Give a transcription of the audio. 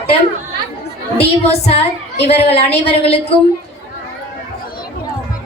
DO sir இவர்கள் அனைவர்களுக்கும்.